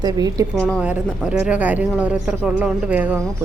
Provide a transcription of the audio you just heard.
വീട്ടിൽ പോകണമായിരുന്നു. ഓരോരോ കാര്യങ്ങൾ ഓരോരുത്തർക്കുള്ളതുകൊണ്ട് വേഗം അങ്ങ് പോയി.